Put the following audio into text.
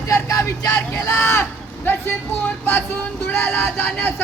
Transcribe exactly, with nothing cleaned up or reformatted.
जर का विचार केला तर शिरपूर पासून धुळ्याला जाण्यासाठी.